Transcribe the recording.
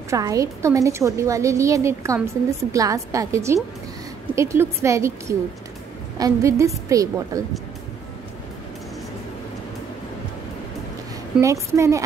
Try it. तो मैंने छोटी वाली ली and it comes in this glass packaging. It looks very cute and with this spray bottle. Next मैंने